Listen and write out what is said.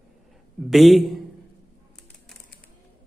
B.